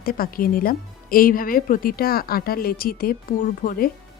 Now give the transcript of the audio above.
পাকিয়ে নিলাম। এইভাবে প্রতিটা আটার লেচিতে পুর ভরে।